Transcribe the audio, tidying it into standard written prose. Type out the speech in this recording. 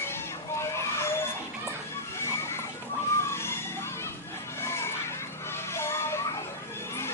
ให้มันคุย ให้มันคุยด้วย